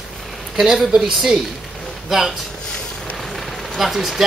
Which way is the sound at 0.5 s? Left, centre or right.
Centre.